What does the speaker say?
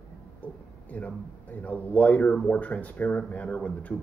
in a lighter, more transparent manner when the two